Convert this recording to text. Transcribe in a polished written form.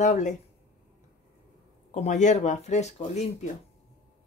Como a hierba, fresco, limpio.